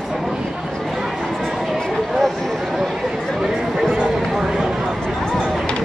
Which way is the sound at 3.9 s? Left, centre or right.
Centre.